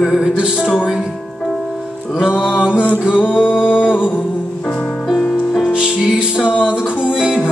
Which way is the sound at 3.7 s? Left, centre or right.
Left.